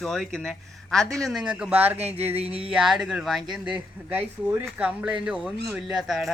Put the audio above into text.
ചോദിക്കുന്നത്. അതിൽ നിങ്ങൾക്ക് ബാർഗൈൻ ചെയ്ത് ഇനി ഈ ആടുകൾ വാങ്ങിക്കാം. ഗൈസ്, ഒരു കംപ്ലൈൻറ്റ് ഒന്നുമില്ലാത്ത ആടാണ്.